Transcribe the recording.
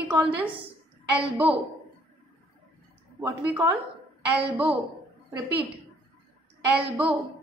We call this elbow. What we call? Elbow. Repeat. Elbow.